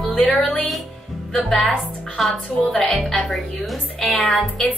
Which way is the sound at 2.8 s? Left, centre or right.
Left.